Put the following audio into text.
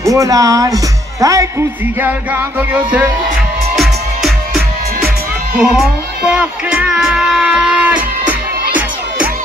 Hold on. Tight pussy girl, calm down yourself. Bumbo clat.